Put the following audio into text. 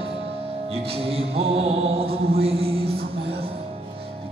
You came all the way from heaven.